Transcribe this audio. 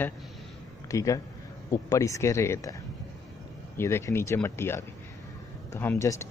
है, ठीक है, ऊपर इसके रेत है, ये देखें नीचे मिट्टी आ गई। तो हम जस्ट।